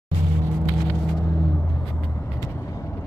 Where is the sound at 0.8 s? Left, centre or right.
Centre.